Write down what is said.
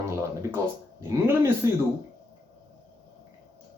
എന്നുള്ളതാണ്. Because നിങ്ങൾ miss ചെയ്തു.